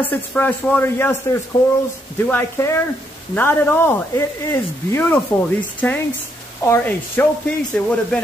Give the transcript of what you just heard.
Yes, it's freshwater. Yes, there's corals. Do I care? Not at all. It is beautiful. These tanks are a showpiece. It would have been